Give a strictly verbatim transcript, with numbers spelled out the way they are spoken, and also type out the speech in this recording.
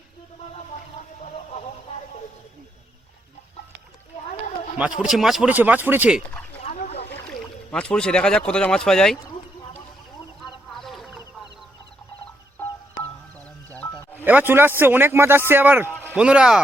মাছ পড়েছে, মাছ পড়েছে, মাছ পড়েছে, মাছ পড়েছে। দেখা যাক কতটা মাছ পাওয়া যায়। এবার চলে আসছে, অনেক মাছ আসছে আবার বন্ধুরা।